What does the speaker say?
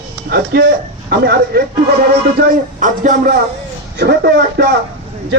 আজকে আমি আর একটু কথা বলতে চাই। আজকে আমরা ছোট একটা যে